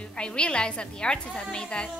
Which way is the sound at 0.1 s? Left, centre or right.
Centre.